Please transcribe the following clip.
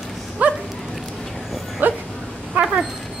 Look. Look. Harper.